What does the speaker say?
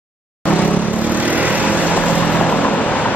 (no speech)